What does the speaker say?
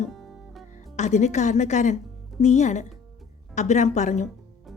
അതിന് കാരണക്കാരൻ നീയാണ്, അഭിറാം പറഞ്ഞു.